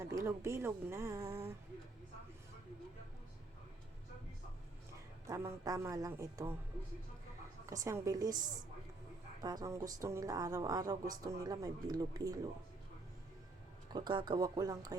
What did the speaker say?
Bilog-bilog na. Tamang-tama lang ito. Kasi ang bilis. Parang gusto nila araw-araw, gusto nila may bilo-bilo. Kagagawa ko lang kaya.